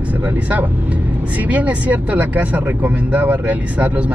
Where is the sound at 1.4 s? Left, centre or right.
Right.